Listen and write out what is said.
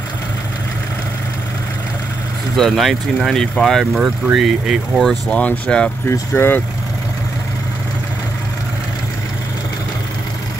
This is a 1995 Mercury 8-horse long shaft two-stroke.